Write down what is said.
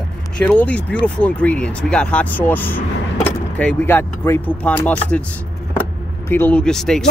She had all these beautiful ingredients. We got hot sauce, okay, we got Grey Poupon mustards, Peter Luger steak.